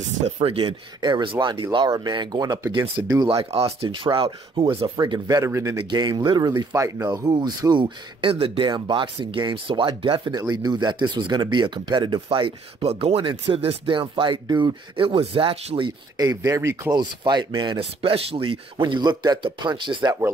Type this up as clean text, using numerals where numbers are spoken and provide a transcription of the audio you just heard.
To friggin' Erislandy Lara, man, going up against a dude like Austin Trout, who was a friggin' veteran in the game, literally fighting a who's who in the damn boxing game. So I definitely knew that this was going to be a competitive fight. But going into this damn fight, dude, it was actually a very close fight, man, especially when you looked at the punches that were